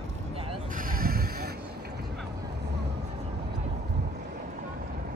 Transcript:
Yeah, that's.